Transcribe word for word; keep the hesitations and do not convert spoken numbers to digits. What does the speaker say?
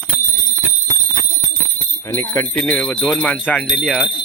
आणि कंटिन्यू दोन माणसं आणलेली आहेत.